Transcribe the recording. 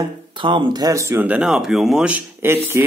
Tam ters yönde ne yapıyormuş? Etki.